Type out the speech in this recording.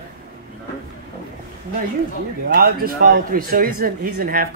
No, you do. I'll just follow through. So he's in half.